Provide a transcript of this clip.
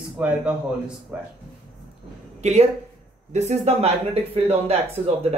Square का whole square. Clear? This is the magnetic field on the axis of the.